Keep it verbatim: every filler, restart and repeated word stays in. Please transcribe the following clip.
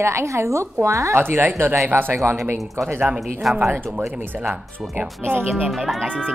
Là anh hài hước quá. Ờ thì đấy, đợt này vào Sài Gòn thì mình có thời gian mình đi khám phá những chỗ mới thì mình sẽ làm xua kèo. Mình sẽ kiếm thêm mấy bạn gái xinh xinh.